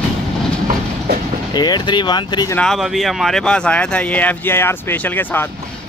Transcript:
8313 जनाब अभी हमारे पास आया था ये FGIR special के साथ।